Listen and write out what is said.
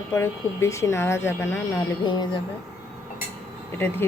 পরে খুব বেশি নাড়া যাবে না, নাহলে ভেঙে যাবে। এটা ধীরে।